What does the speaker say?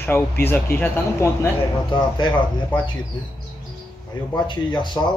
O piso aqui já tá no ponto, né? É, já tá aterrado, né? Batido, né? Aí eu bati a sala.